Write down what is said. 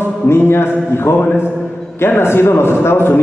Niñas y jóvenes que han nacido en los Estados Unidos.